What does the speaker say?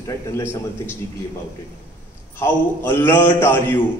Right? Unless someone thinks deeply about it. How alert are you?